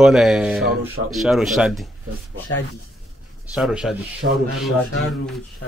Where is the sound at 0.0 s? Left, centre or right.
Centre.